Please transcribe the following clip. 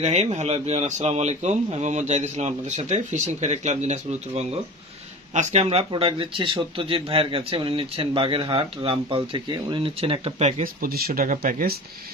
রাহিম। Hello everyone, আসসালামু আলাইকুম। আমি মোহাম্মদ জাহিদ ইসলাম আপনাদের সাথে ফিশিং ফেরে ক্লাব দিনাজপুর উত্তরবঙ্গ। আজকে আমরা প্রোডাক্ট দিচ্ছি সত্যজিৎ ভাইয়ের কাছে। উনি নিচ্ছেন বাগেরহাট রামপাল থেকে। উনি নিচ্ছেন একটা প্যাকেজ, 2500 টাকা প্যাকেজ।